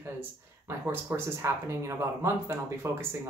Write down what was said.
Because my horse course is happening in about a month and I'll be focusing